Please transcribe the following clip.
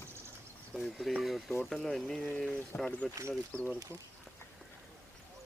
So ఇప్పుడు total ఎన్ని start పెట్టున్నారు ఇప్పుడు వరకు?